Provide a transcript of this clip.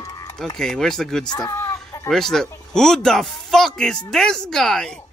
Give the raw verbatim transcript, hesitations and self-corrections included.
Okay, where's the good stuff? Where's the... Who the fuck is this guy?